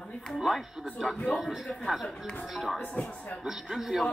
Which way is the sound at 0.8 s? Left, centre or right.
Centre.